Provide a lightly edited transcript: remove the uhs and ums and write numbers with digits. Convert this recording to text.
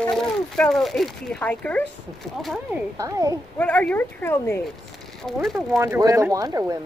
Hello, fellow AT hikers. Oh, hi. Hi. What are your trail names? Oh, we're the Wander Women. We're the Wander Women.